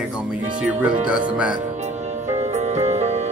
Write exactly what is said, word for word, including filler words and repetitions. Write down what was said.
On me, you see, it really doesn't matter.